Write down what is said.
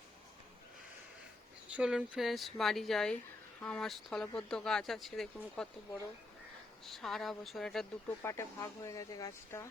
চলুন ফ্রেন্ডস, বাড়ি যাই। আমার স্থলপদ্ম গাছ আছে, দেখুন কত বড়, সারা বছর এটা দুটো পাটে ভাগ হয়ে গেছে গাছটা।